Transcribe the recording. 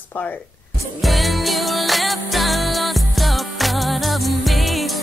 Part. When you left, I lost a part of me.